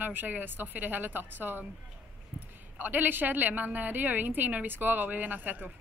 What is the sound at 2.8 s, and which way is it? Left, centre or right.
A woman's voice, right.